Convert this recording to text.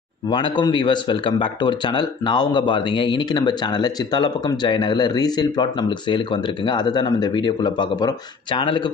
வணக்கம் viewers, welcome back to our channel. நான் உங்கள் பாரதிங்க. இன்றைக்கி நம்ம சேனலில் சித்தாலப்பாக்கம் ஜெயநகரில் ரீசேல் பிளாட் நம்மளுக்கு சேலுக்கு வந்திருக்குங்க. அதை தான் நம்ம இந்த வீடியோக்குள்ளே பார்க்க போகிறோம். சேனலுக்கு.